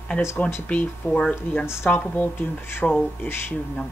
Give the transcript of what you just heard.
And it's going to be for the Unstoppable Doom Patrol issue number.